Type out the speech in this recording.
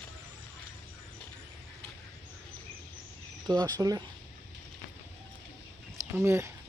তো আসলে আমি।